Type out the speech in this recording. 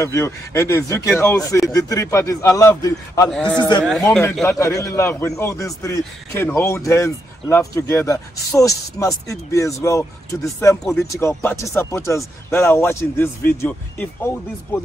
Interview, and as you can all see, the three parties, I love this is a moment that I really love, when all these three can hold hands, laugh together. So must it be as well to the same political party supporters that are watching this video. If all these